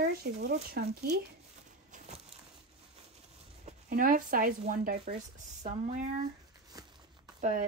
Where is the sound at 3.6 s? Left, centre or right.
Right.